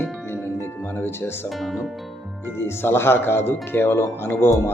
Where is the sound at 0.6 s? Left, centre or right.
Left.